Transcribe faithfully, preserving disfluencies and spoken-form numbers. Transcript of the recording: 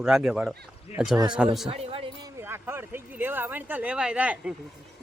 રાગે વાળો. આ જવા ચાલુ છે. વાડી વાડી નહીં, આ ખડ થઈ ગયું, લેવા માંડ તો લેવાય જાય.